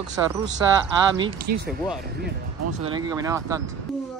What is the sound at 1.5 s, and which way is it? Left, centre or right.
Speech, right.